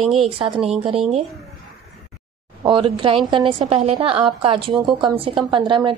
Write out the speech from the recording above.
एक साथ नहीं करेंगे। और ग्राइंड करने से पहले ना आप काजुओं को कम से कम 15 मिनट।